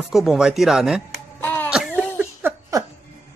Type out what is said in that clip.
Ficou bom, vai tirar, né? É.